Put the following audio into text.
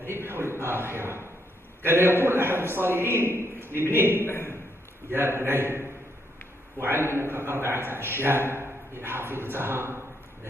ربح الآخرة. كان يقول أحد الصالحين لابنه: يا بني، أعلمك أربعة أشياء إن حفظتها.